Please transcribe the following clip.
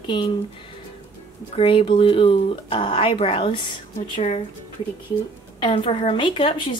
Looking gray blue eyebrows, which are pretty cute. And for her makeup, she's